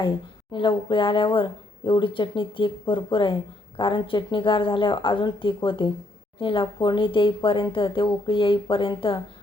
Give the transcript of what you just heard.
आहे. चटणीला उकळी आल्यावर एवढी चटणी थिक भरपूर आहे, कारण चटणी गार झाल्यावर अजून थिक होते. चटणीला फोडणी देईपर्यंत ते उकळी येईपर्यंत.